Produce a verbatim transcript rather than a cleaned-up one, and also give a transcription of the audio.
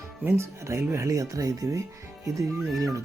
Means railway ಹಳಿ ಹತ್ರ ಇದ್ದೀವಿ. ಇದು ಇಲ್ಲಿ ನೋಡಿ.